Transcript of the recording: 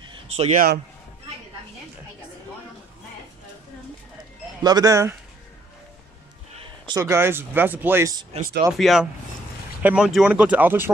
So yeah. Love it there. So guys, that's the place and stuff, yeah. Hey mom, do you want to go to Altex for